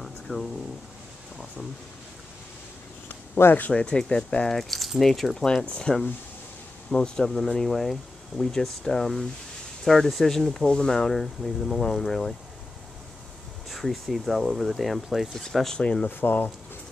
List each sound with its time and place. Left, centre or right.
0.0 s air conditioning: centre
3.3 s speech: left
3.7 s speech: centre
4.5 s speech: centre
5.4 s speech: centre
7.6 s speech: centre
13.7 s speech: centre
15.8 s speech: left
16.1 s speech: left